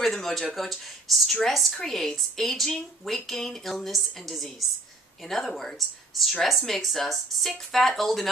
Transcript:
The MojoCoach. Stress creates aging, weight gain, illness, and disease. In other words, stress makes us sick, fat, old, and